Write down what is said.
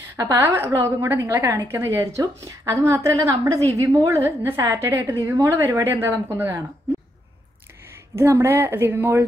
അപ്പോൾ ആ വ്ളോഗും കൂടെ നിങ്ങളെ കാണിക്കാമെന്ന് വിചാരിച്ചു. അത് മാത്രമല്ല, നമ്മുടെ ദിവിമോള് ഇന്ന് സാറ്റർഡേ ആയിട്ട് ദിവിമോള് പരിപാടി എന്താ നമുക്കൊന്ന് കാണാം. ഇത് നമ്മുടെ ദിവിമോളുടെ.